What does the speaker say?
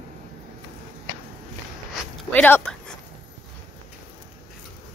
Wait up.